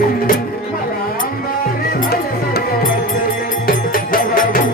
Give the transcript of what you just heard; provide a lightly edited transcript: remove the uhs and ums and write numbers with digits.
मला आमदारी झाल्यासारखं वाटतंय.